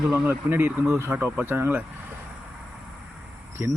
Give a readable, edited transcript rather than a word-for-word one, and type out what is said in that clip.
சொல்லுவாங்களே, பின்னாடி இருக்கும்போது ஒரு ஷாட் வச்சாங்களே, என்ன.